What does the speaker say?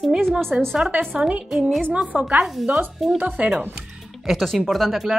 Mismo sensor de Sony y mismo focal 2.0. Esto es importante aclarar.